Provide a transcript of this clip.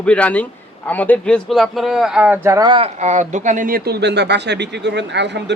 খুবই রানিং। আমাদের ড্রেসগুলো আপনারা যারা দোকানে নিয়ে তুলবেন বা বাসায় বিক্রি করবেন, আলহামদুলিল্লাহ।